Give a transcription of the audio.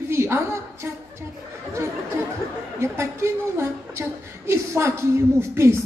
А она чат, чат, чат, чат. Я покинула чат. И факи ему в песню.